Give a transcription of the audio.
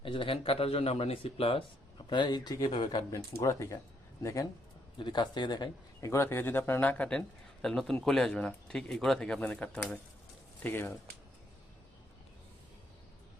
এই যে দেখেন, কাটার জন্য আমরা নিচ্ছি প্লাস। আপনারা এই ঠিক এইভাবে কাটবেন গোড়া থেকে। দেখেন, যদি কাছ থেকে দেখাই, এই গোড়া থেকে যদি আপনারা না কাটেন তাহলে নতুন কলি আসবে না। ঠিক এই গোড়া থেকে আপনাদের কাটতে হবে, ঠিক এইভাবে।